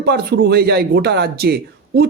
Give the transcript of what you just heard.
শুরু হয়ে যায় গোটা রাজ্যে।